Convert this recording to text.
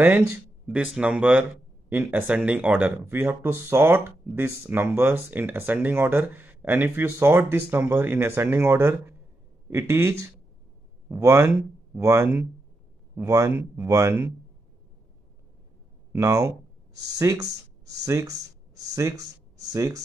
Arrange this number in ascending order. We have to sort these numbers in ascending order, and if you sort this number in ascending order, it is 1 1 1 1, now 6 6 6 6.